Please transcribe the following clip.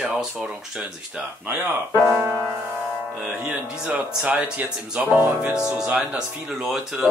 Herausforderungen stellen sich dar? Naja, hier in dieser Zeit, jetzt im Sommer, wird es so sein, dass viele Leute